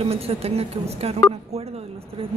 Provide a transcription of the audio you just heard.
Se tenga que buscar un acuerdo de los tres.